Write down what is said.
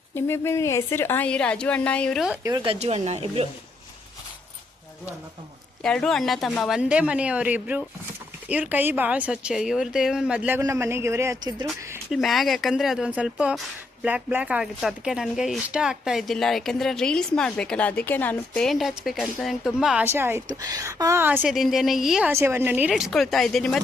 ನಿಮ್ಮಿಬ್ಬರ ಹೆಸರು? ಹಾಂ, ಈ ರಾಜು ಅಣ್ಣ ಇವರು, ಇವರು ಗಜ್ಜು ಅಣ್ಣ. ಇಬ್ಬರು ಎರಡು ಅಣ್ಣ ತಮ್ಮ, ಒಂದೇ ಮನೆಯವರು ಇಬ್ಬರು. ಇವ್ರ ಕೈ ಭಾಳ ಸ್ವಚ್ಛ. ಇವ್ರದ್ದು ಮೊದ್ಲಾಗೂ ನಮ್ಮ ಮನೆಗೆ ಇವರೇ ಹಚ್ಚಿದ್ರು. ಇಲ್ಲಿ ಮ್ಯಾಗ ಯಾಕಂದರೆ ಅದೊಂದು ಸ್ವಲ್ಪ ಬ್ಲ್ಯಾಕ್ ಬ್ಲ್ಯಾಕ್ ಆಗಿತ್ತು, ಅದಕ್ಕೆ ನನಗೆ ಇಷ್ಟ ಆಗ್ತಾ ಇದ್ದಿಲ್ಲ. ಯಾಕೆಂದರೆ ರೀಲ್ಸ್ ಮಾಡಬೇಕಲ್ಲ, ಅದಕ್ಕೆ ನಾನು ಪೇಂಟ್ ಹಚ್ಚಬೇಕಂತ ನಂಗೆ ತುಂಬ ಆಸೆ ಆಯಿತು. ಆ ಆಸೆದಿಂದೇನೆ ಈ ಆಸೆಯನ್ನು ನೀರೇರಿಸ್ಕೊಳ್ತಾ ಇದ್ದೀನಿ. ಮತ್ತು.